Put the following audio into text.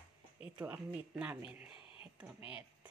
Ito ang meat namin. Ito meat.